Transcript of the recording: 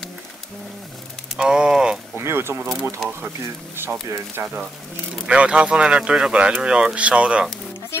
哦，我们有这么多木头，何必烧别人家的树？没有，它放在那儿堆着，本来就是要烧的。 I think.